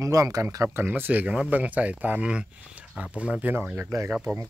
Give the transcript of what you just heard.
ร่วมกันครับ กันมาซื้อกันมาเบิ่งใส่ตามพ่อแม่พี่น้องอยากได้ครับผม